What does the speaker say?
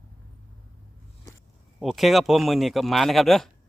โอเคครับผมมื้อนี้ก็มานะครับเด้อ